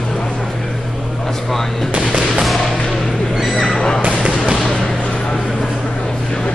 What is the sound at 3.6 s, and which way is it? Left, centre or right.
Neigh, centre.